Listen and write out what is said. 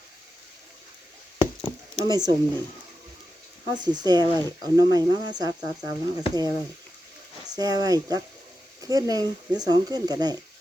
หน่อไม้ส้มนี่ เฮาสิแช่ไว้ เอาหน่อไม้มาสับสับสับ แล้วก็แช่ไว้ แช่ไว้จักคืนหนึ่งหรือ 2 คืนก็ได้